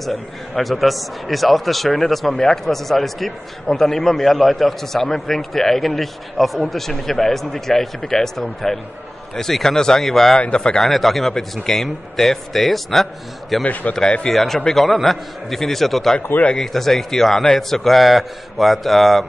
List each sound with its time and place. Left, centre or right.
0.0 s a man's voice: centre
10.3 s a man's voice: left
10.8 s a man's voice: centre